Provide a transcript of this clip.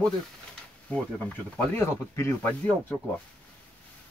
Работает. Вот, я там что-то подрезал, подпилил, подделал, все класс.